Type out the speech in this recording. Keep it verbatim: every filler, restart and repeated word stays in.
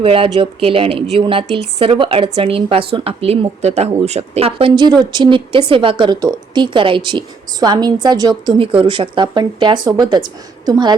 वेळा जप केल्याने जीवनातील सर्व अडचणींपासून आपली मुक्तता होऊ शकते. आपण जी रोजची नित्यसेवा करतो ती करायची. स्वामींचा जप तुम्ही करू शकता, पण त्यासोबतच तुम्हाला.